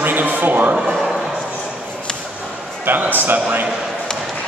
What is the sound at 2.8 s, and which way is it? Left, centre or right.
Speech, right.